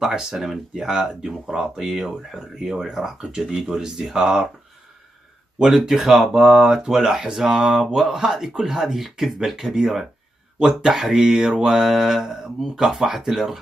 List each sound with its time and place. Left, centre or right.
0.1 s speech: centre
5.6 s speech: centre
11.7 s mantra: centre
12.7 s speech: centre